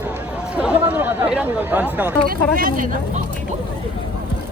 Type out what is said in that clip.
도서관으로 가자. 난 지나가. 가라시는데.